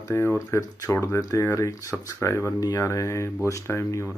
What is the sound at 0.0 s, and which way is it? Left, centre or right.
Speech, left.